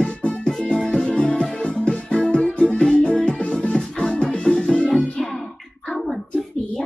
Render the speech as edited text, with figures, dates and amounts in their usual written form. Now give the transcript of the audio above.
I want to be your, I want to be a cat. I want to be a.